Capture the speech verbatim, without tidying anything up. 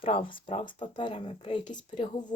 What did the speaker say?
Справ, справ з паперами, про якісь переговори.